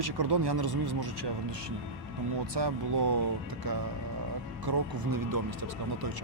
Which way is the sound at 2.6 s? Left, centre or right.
Right.